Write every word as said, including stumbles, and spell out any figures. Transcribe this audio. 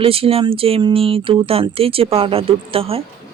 বলেছিলাম যে এমনি দুধ আনতে, যে পাউডার দুধটা হয়।